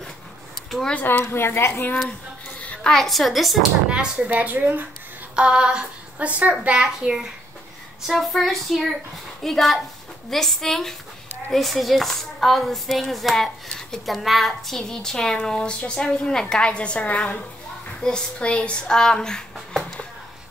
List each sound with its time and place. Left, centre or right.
1.2 s a woman's voice: left
2.9 s speech: centre
3.9 s female singing: centre
4.3 s a woman's voice: right
5.3 s female singing: centre
6.1 s a woman's voice: right
8.1 s a woman's voice: centre